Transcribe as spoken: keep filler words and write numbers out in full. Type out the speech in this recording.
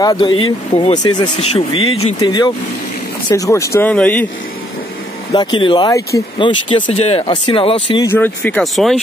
Obrigado aí por vocês assistir o vídeo, entendeu? Vocês gostando aí, dá aquele like. Não esqueça de assinalar o sininho de notificações.